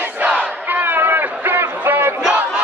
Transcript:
Boris Johnson!